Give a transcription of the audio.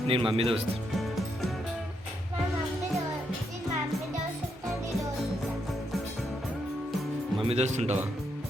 నేను మమ్మీ దోస్తు. మమ్మీ దోస్తుంటావా?